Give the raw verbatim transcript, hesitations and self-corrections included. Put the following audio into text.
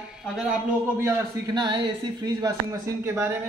अगर आप लोगों को भी अगर सीखना है AC fridge washing machine के बारे में।